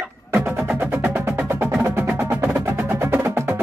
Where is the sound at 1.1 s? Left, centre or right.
Right.